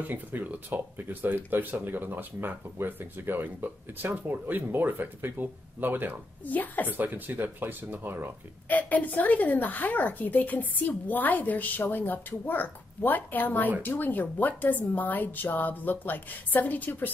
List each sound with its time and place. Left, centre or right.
0.0 s speech: right
6.4 s a woman's voice: left
6.9 s speech: right
8.6 s a woman's voice: left